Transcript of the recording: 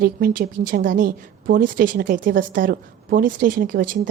Treatment చేయించగానే police స్టేషన్కి అయితే వస్తారు. పోలీస్ స్టేషన్కి వచ్చిన.